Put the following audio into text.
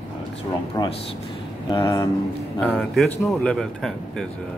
It's the wrong price. No. There's no level 10. There's